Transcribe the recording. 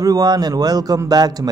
Everyone and welcome back to my